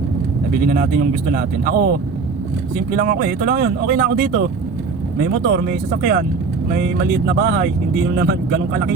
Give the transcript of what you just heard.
Nabili na natin yung gusto natin. Ako, simple lang ako eh. Ito lang yun. Okay na ako dito. May motor, may sasakyan, may maliit na bahay. Hindi naman ganun kalaki.